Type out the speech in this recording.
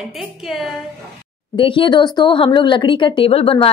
Take care. देखिए दोस्तों, हम लोग लकड़ी का टेबल बनवा।